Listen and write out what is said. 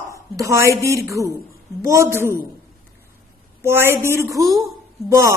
ধয় দীর্ঘ বধূ, পয় দীর্ঘ ব।